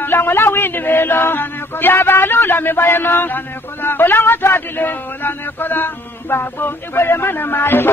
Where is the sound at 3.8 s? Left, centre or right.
Left.